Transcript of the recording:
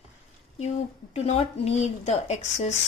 You do not need the excess